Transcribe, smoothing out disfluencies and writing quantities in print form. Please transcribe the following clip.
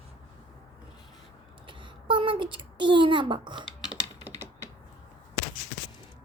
Bana gıcık diyene bak.